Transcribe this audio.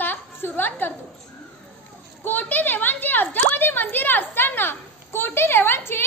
सुरुवात करतो. कोटी देवांची अब्जावधी मंदिरं असताना कोटी देवांची.